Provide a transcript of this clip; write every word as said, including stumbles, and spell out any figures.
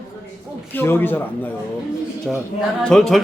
기억이 잘 안 나요. 자, 절, 절.